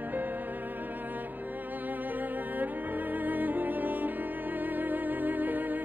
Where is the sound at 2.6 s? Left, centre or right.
Right.